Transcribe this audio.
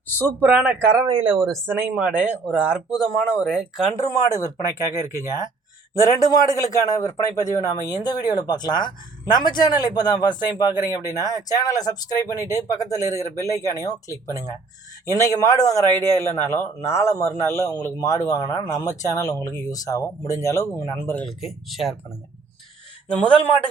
சூப்பரான கறவையில் ஒரு சினை மாடு, ஒரு அற்புதமான ஒரு கன்று மாடு விற்பனைக்காக இருக்குங்க. இந்த ரெண்டு மாடுகளுக்கான விற்பனை பதிவு நாம் எந்த வீடியோவில் பார்க்கலாம். நம்ம சேனல் இப்போ தான் ஃபஸ்ட் டைம் பார்க்குறீங்க அப்படின்னா சேனலை சப்ஸ்கிரைப் பண்ணிவிட்டு பக்கத்தில் இருக்கிற பெல் ஐக்கானையும் கிளிக் பண்ணுங்கள். இன்றைக்கி மாடு வாங்குற ஐடியா இல்லைனாலும் நாளை மறுநாளில் உங்களுக்கு மாடு வாங்கினா நம்ம சேனல் உங்களுக்கு யூஸ் ஆகும். முடிஞ்ச அளவுக்கு உங்கள் நண்பர்களுக்கு ஷேர் பண்ணுங்கள். இந்த முதல் மாட்டுக்கு.